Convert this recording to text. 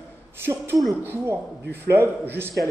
sur tout le cours du fleuve jusqu'à